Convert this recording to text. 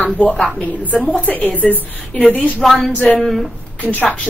what that means. And what it is is, you know, these random contractions.